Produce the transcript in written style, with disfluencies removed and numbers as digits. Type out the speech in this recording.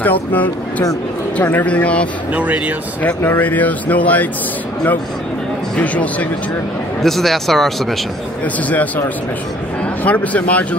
Stealth mode, turn everything off. No radios. Yep, no radios, no lights, no visual signature. This is the SRR submission. This is the SRR submission. 100% modular.